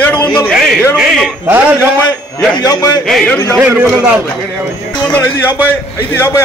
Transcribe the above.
700, 750, 750, 750 రూపాయలు. 500, 550, 550.